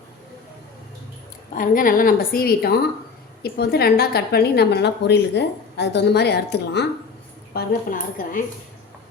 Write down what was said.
பாருங்கள், நல்லா நம்ம சீவிட்டோம். இப்போ வந்து ரெண்டாக கட் பண்ணி நம்ம நல்லா பொரியலுக்கு அதுக்கு தகுந்த மாதிரி அறுத்துக்கலாம். பாருங்கள், இப்போ நான் அறுக்கிறேன்.